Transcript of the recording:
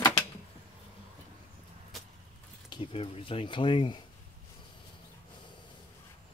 Keep everything clean.